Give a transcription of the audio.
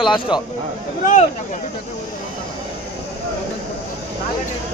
Last.